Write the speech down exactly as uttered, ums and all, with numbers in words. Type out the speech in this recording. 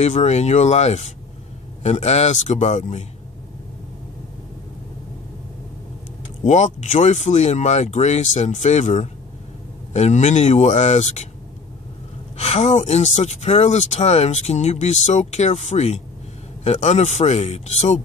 Favor in your life and ask about me. Walk joyfully in my grace and favor, and many will ask, how in such perilous times can you be so carefree and unafraid, so